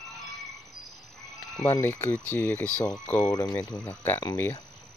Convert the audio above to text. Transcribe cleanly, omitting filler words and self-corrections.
បាទនេះគឺជាកេសរគោដែលមានឈ្មោះថាកាក់មាស។